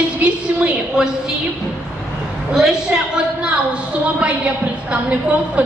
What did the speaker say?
З вісьми осіб лише одна особа є представником.